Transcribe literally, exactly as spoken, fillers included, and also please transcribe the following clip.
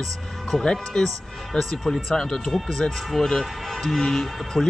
Korrekt ist, dass die Polizei unter Druck gesetzt wurde, die Politik.